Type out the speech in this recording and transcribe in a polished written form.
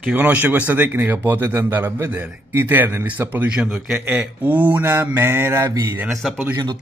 Chi conosce questa tecnica potete andare a vedere. I Terni li sta producendo, che è una meraviglia, ne sta producendo.